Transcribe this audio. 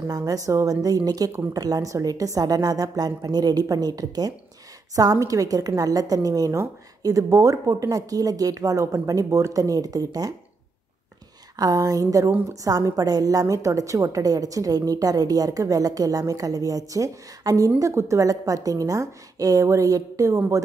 சொன்னாங்க. ஸோ வந்து இன்றைக்கே கும்பிட்டுறலான்னு சொல்லிட்டு சடனாக தான் பிளான் பண்ணி ரெடி பண்ணிகிட்ருக்கேன். சாமிக்கு வைக்கிறதுக்கு நல்ல தண்ணி வேணும். இது போர் போட்டு நான் கீழே கேட் வால் ஓப்பன் பண்ணி போர் தண்ணி எடுத்துக்கிட்டேன். இந்த ரூம் சாமி படம் எல்லாமே தொடச்சி ஒட்டடை அடித்து நீட்டாக ரெடியாக இருக்குது. விளக்கு எல்லாமே கழுவியாச்சு. அண்ட் இந்த குத்து விளக்கு பார்த்தீங்கன்னா ஒரு 8-9.